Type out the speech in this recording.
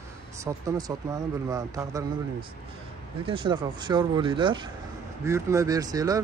Sotdimi, sotmadimi bilmadim, taqdirini bilmaysiz. Lekin shunaqa hushyor bo'linglar, buyurtma bersanglar.